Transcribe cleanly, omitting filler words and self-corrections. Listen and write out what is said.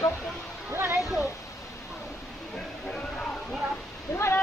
Đứng ở đây chụp. Đứng ở đây.